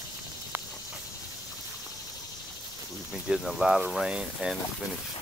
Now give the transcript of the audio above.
We've been getting a lot of rain and it's been